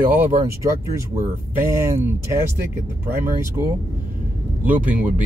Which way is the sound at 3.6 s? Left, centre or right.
Centre.